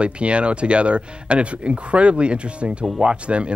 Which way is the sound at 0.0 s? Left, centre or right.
Right.